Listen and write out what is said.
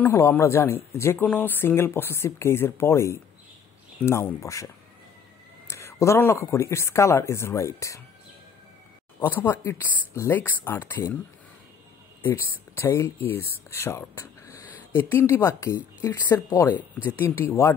হলো আমরা জানি যে কোনো সিঙ্গেল পসেসিভ কেসের পরেই নাউন বসে। উদাহরণ লক্ষ্য করি, its colour is red, অথবা its legs are thin, its tail is short. এই তিনটি বাক্যেই ইটসের পরে যে তিনটি ওয়ার্ড।